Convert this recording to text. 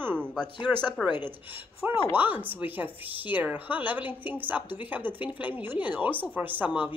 But you're separated. Four of Wands we have here, huh? Leveling things up. Do we have the twin flame union also for some of